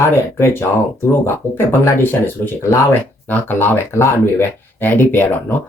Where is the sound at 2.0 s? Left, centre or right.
Left.